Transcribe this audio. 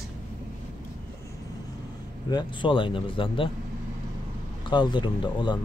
Ve sol aynamızdan da kaldırımda olan